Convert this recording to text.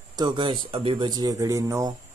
तो गाइस अभी बजी है घड़ी 9।